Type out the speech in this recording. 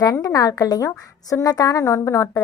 2 நாட்கள்லையும் சுன்னத்தான நோன்பு நோற்பது.